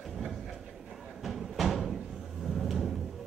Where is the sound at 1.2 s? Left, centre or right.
Centre.